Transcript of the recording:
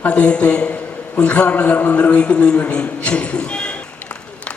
അദ്ദേഹത്തെ ഉദ്ഘാടന കർമ്മം നിർവഹിക്കുന്നതിന് വേണ്ടി ക്ഷണിക്കുന്നു.